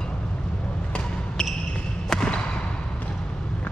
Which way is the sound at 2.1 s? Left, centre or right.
Centre.